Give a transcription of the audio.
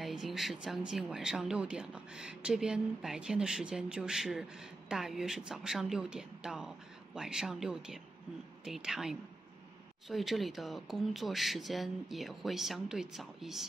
已经是将近晚上6点了，这边白天的时间就是大约是早上6点到晚上6点，daytime。所以这里的工作时间也会相对早一些。